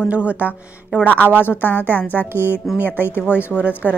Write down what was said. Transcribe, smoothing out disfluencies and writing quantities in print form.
गोंधळ होता, एवढा आवाज होता ना त्यांचा की मी आता इथे व्हॉइसवरच करत.